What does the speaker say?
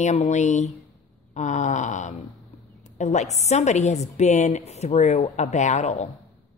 Family, like somebody has been through a battle.